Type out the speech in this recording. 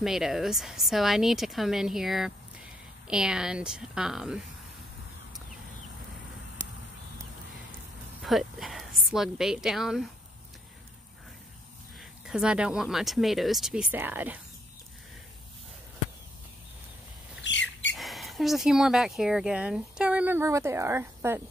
Tomatoes. So I need to come in here and put slug bait down because I don't want my tomatoes to be sad. There's a few more back here again. Don't remember what they are, but